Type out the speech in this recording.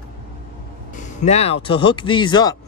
Now, to hook these up,